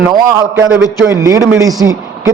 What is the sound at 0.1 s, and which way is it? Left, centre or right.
A man's voice, centre.